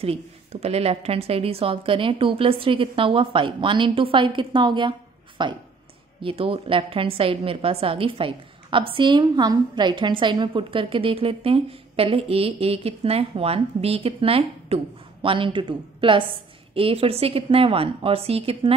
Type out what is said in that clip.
3। तो पहले left hand side ही solve करें। 2 प्लस 3 कितना हुआ? 5। 1 इंटू 5 कितना हो गया? 5। ये तो left hand side मेरे पास आ गई 5। अब सेम हम right hand side में पुट करके देख लेते हैं। पहले ए कितना है? 1, बी कितना है? 2, 1 into 2 plus ए फिर से कितना है? 1 और सी कितना है?